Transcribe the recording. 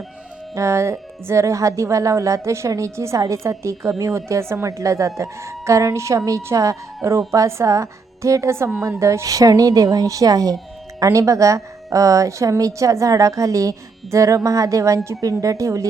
जर हा दिवा लावला तर शनीची साडेसाती कमी होते असं म्हटलं जातं, कारण शमीच्या रोपाचा थेट संबंध शनिदेवांशी आहे. आणि बघा, शमीच्या झाडाखाली जर महादेवांची पिंड ठेवली.